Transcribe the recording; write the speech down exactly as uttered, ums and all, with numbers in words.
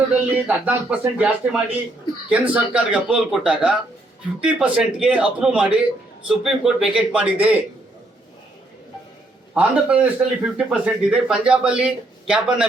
ಹದಿನಾಲ್ಕು ಪರ್ಸೆಂಟ್ ಜಾಸ್ತಿ ಮಾಡಿ ಕೇಂದ್ರ ಸರ್ಕಾರಕ್ಕೆ ಅಪ್ರೂವಲ್ ಕೊಟ್ಟಾಗ ಫಿಫ್ಟಿ ಪರ್ಸೆಂಟ್ಗೆ ಅಪ್ರೂವ್ ಮಾಡಿ supreme court vacate ಮಾಡಿದೆ. ಆಂಧ್ರ ಪ್ರದೇಶದಲ್ಲಿ ಫಿಫ್ಟಿ ಪರ್ಸೆಂಟ್ ಇದೆ, ಪಂಜಾಬಲ್ಲಿ ಕ್ಯಾಪನ್ನು.